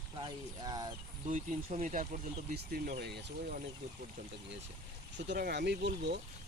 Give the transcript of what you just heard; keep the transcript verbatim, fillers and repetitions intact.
প্রায় দুই তিনশো মিটার পর্যন্ত বিস্তীর্ণ হয়ে গেছে, ওই অনেক দূর পর্যন্ত গিয়েছে। সুতরাং আমি বলবো।